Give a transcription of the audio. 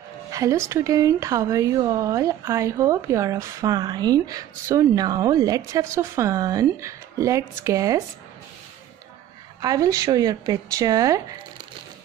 Hello student, how are you all? I hope you are fine. So now let's have some fun. Let's guess. I will show your picture.